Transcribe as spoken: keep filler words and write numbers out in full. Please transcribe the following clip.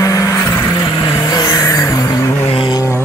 (no speech)